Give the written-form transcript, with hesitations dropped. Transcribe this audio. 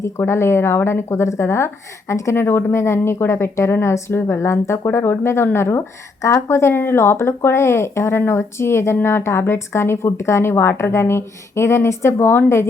కూడా రావడానికి కుదరదు కదా, అందుకనే రోడ్డు మీద అన్నీ కూడా పెట్టారు. నర్సులు వీళ్ళంతా కూడా రోడ్డు మీద ఉన్నారు. కాకపోతే నేను లోపలికి కూడా ఎవరన్నా వచ్చి ఏదన్నా టాబ్లెట్స్ కానీ ఫుడ్ కానీ వాటర్ కానీ ఏదైనా ఇస్తే బాగుండేది.